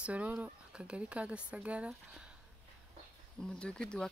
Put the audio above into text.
Rusororo, Akagari ka Gasagara, Umudugudu wa.